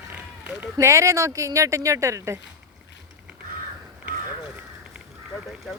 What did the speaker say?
നേരെ നോക്കി, ഇങ്ങോട്ട് ഇങ്ങോട്ട് വരട്ടെ.